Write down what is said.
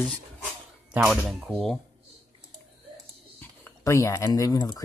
That would have been cool. But yeah, and they even have a